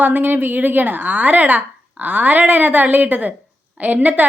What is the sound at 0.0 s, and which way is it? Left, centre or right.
A woman's voice, right.